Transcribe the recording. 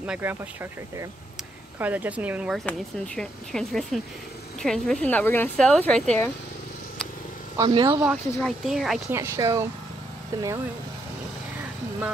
My grandpa's truck's right there. Car that doesn't even work, that needs some transmission that we're gonna sell is right there. Our mailbox is right there. I can't show the mail in it.